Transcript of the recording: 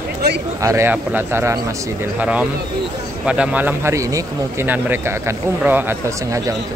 area pelataran Masjidil Haram. Pada malam hari ini kemungkinan mereka akan umroh atau sengaja untuk